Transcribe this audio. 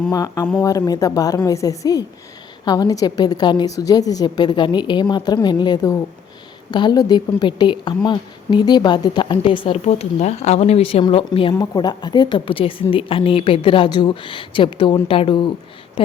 అమ్మవారి మీద భారం వేసేసి అవని చెప్పేది కానీ సుజేత చెప్పేది కానీ ఏమాత్రం వినలేదు. గాల్లో దీపం పెట్టి అమ్మ నీదే బాధ్యత అంటే సరిపోతుందా? అవని విషయంలో మీ అమ్మ కూడా అదే తప్పు చేసింది అని పెద్దిరాజు చెప్తూ ఉంటాడు.